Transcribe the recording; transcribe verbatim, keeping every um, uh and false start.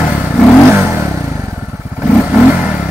(no speech)